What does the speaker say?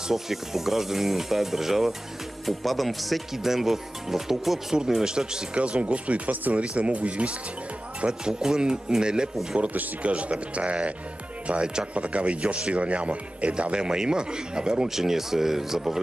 София, като гражданин на тая държава, попадам всеки ден в толкова абсурдни неща, че си казвам: Господи, това сценарист не мога го измисли. Това е толкова нелепо. Хората ще си кажат: абе, това е чак па такава идиотщина няма. Е, да, ама има. А верно, че ние се забавляваме.